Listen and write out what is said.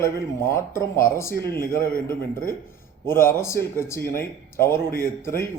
அளவில் மாற்றம் அரசியலில் நிகழ வேண்டும் என்று ஒரு அரசியல் கட்சியினை அவருடைய திரை.